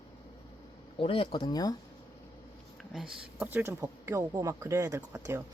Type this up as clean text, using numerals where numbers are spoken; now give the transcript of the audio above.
오래됐거든요. 아이씨, 껍질 좀 벗겨오고 막 그래야 될 것 같아요.